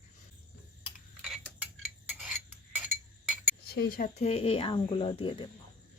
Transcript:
সেই সাথে এই আমগুলো দিয়ে দেব।